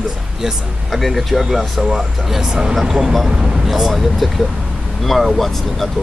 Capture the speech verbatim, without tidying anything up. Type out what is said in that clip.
Yes, sir. I can get you a glass of water. Yes, sir. And when I come back, Yes, I want you to take your Mara Watson at.